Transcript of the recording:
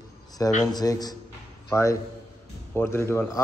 7 6 5 4 3 2 1.